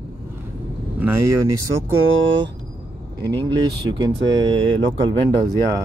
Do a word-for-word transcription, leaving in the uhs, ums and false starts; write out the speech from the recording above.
Na hiyo ni soko. In English you can say local vendors, yeah.